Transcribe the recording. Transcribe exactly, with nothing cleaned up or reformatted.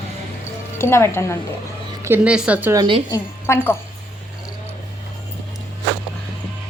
కింద పెట్టండి అంటే. కింద ఇస్తారు చూడండి. పనుకో.